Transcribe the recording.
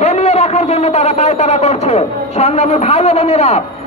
দমিয়ে রাখার জন্য তারা পায়তারা করছে। সংগ্রামী ভাই বোনেরা,